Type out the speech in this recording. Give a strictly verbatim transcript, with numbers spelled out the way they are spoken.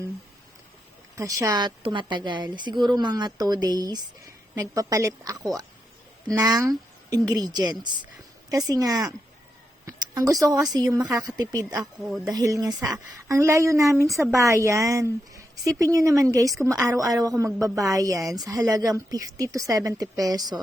Kasya tumatagal. Siguro mga two days, nagpapalit ako ng ingredients. Kasi nga, ang gusto ko kasi yung makakatipid ako dahil nga sa, ang layo namin sa bayan. Isipin nyo naman guys, kung araw-araw ako magbabayan sa halagang fifty to seventy pesos.